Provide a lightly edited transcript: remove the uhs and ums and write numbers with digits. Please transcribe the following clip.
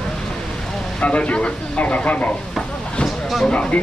大哥一份，有仝款无？无仝。